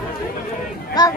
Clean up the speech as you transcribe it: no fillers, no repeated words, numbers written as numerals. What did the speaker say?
Baba.